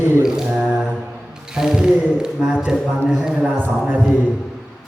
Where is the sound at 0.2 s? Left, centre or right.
Centre.